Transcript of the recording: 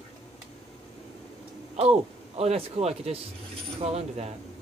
Oh! Oh, that's cool. I could just crawl under that.